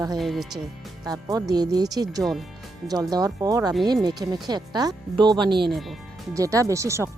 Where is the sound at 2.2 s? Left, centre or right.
Centre.